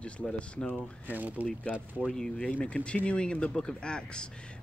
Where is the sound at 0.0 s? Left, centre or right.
Left.